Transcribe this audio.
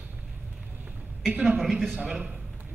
Esto nos permite saber